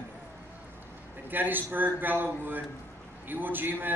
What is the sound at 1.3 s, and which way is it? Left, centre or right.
A man's voice, right.